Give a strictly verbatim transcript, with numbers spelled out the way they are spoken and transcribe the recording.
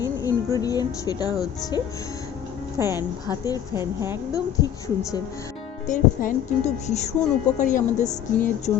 Ingredient সেটা হচ্ছে fan, ভাতের ফ্যান। হ্যাঁ, একদম ঠিক শুনছেন, ভাতের ফ্যান কিন্তু ভীষণ উপকারী আমাদের স্কিনের জন্য।